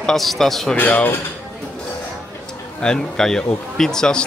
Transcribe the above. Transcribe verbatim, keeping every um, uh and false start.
Pasta's voor jou. En kan je ook pizza's.